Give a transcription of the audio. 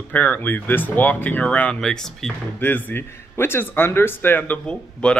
Apparently this walking around makes people dizzy, which is understandable, but